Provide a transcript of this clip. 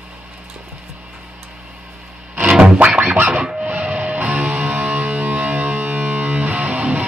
(no speech)